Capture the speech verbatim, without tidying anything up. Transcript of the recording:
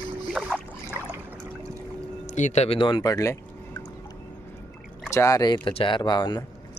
इथं बी दोन पडले, चार आहे इथं, चार भावांना.